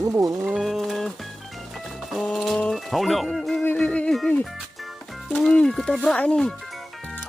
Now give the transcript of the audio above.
Ngebut. Oh no. Wih, ketabrak ini.